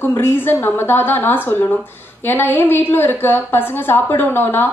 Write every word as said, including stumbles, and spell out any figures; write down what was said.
Reason நம்ம தான் தான் நான் சொல்லணும். ஏன்னா என் வீட்டிலும் இருக்க பசங்க சாப்பிடணும்னா.